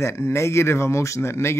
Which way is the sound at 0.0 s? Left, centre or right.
Left.